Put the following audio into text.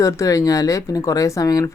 ചേർത്ത് കഴിഞ്ഞാൽ പിന്നെ കുറേ സമയം ഇങ്ങനെ.